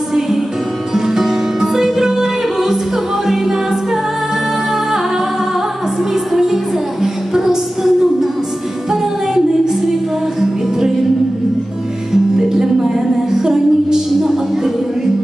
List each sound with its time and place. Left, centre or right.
0.9 s music: centre
6.3 s music: centre
12.4 s music: centre